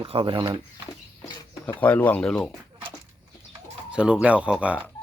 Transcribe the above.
เข้าไปทางนั้น ค่อยๆ ล่วงเด้อลูก สรุปแล้วเขาก็